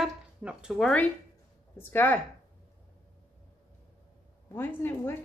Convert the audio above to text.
Not to worry. Let's go. Why isn't it working?